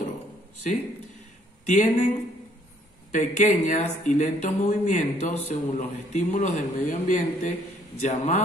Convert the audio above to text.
¿Sí? Tienen pequeñas y lentos movimientos según los estímulos del medio ambiente, llamados.